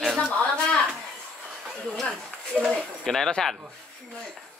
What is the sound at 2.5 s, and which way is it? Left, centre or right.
Speech, centre.